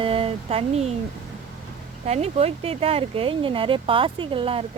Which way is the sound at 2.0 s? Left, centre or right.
Right.